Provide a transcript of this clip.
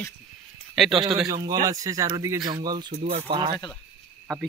এই টর্চটা জঙ্গল আছে, চারিদিকে জঙ্গল শুধু আর পাহাড়।